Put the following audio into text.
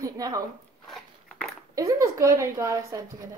Now. Isn't this good? Are you glad I said to get it?